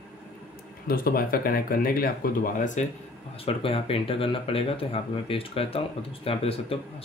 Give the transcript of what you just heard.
दोस्तों wifi connect करने के लिए आपको दोबारा से पासवर्ड को यहाँ पे एंटर करना पड़ेगा। तो यहाँ पे मैं पेस्ट करता हूँ और दोस्तों यहाँ पे देख सकते हो।